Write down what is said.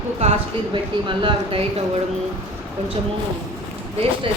కాస్ట్లీది పెట్టి మళ్ళీ అవి టైట్ అవ్వడము కొంచెము వేస్ట్.